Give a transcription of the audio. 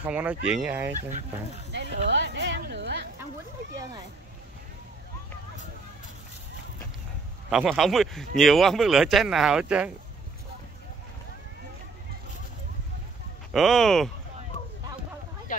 Không có nói chuyện với ai hết trơn. Để lựa, để ăn lựa, ăn quýnh hết trơn rồi. Không biết, nhiều quá không biết lựa trái nào hết trơn. Ồ.